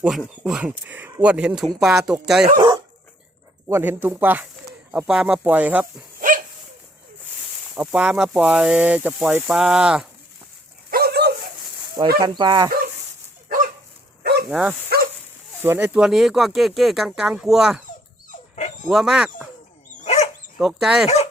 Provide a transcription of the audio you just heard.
อ้วนอ้วนอ้วนเห็นถุงปลาตกใจ อ้วนเห็นถุงปลา เอาปลามาปล่อยครับ เอาปลามาปล่อย จะปล่อยปลา ปล่อยพันธุ์ปลา นะ ส่วนไอ้ตัวนี้ก็เก้เก้กังกังกลัว กลัวมาก ตกใจ